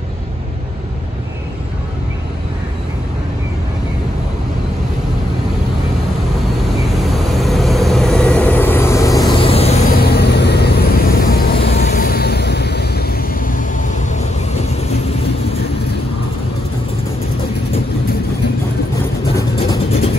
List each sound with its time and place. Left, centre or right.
6.9 s vehicle: centre; by 9.8 s left
9.9 s vehicle: left